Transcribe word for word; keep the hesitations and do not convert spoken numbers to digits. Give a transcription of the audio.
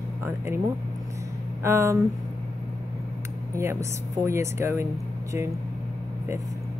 anymore. Um, yeah, it was four years ago in June fifth.